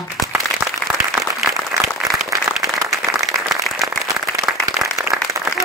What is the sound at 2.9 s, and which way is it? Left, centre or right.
Applause, centre.